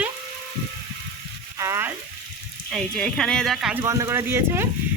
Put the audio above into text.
আর এই যে এখানে এরা কাজ বন্ধ করে দিয়েছে।